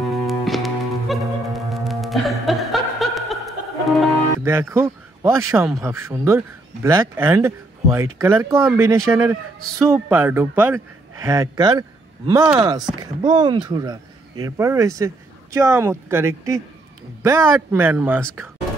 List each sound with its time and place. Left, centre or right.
0.1 s music: centre
4.4 s a man's voice: centre